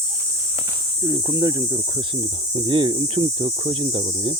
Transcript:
이는 겁날 정도로 컸습니다. 근데 얘 엄청 더 커진다 그러네요.